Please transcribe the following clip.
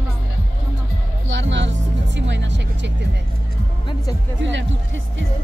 Bunların arzusu bu Sima ilə şəkil çəkdirmək. Mən də çəkdirə Güllər dur, tez tez.